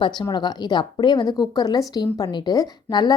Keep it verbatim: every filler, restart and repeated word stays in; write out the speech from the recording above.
பச்சை மிளகா இது அப்படியே வந்து குக்கரில் ஸ்டீம் பண்ணிவிட்டு நல்லா.